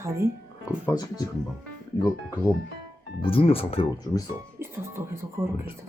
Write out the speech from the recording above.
다리? 그거 빠지겠지 금방. 이거 그거 무중력 상태로 좀 있어. 있었어. 계속 그렇게 있었어.